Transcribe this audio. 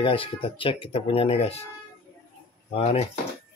Guys, kita cek kita punya nih guys. Nah, nih.